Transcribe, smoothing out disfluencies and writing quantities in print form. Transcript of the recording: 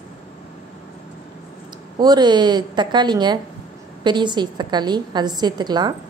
ஒரு தக்காளிங்க, பெரிய சைஸ் தக்காளி, அது சேர்த்துக்கலாம்.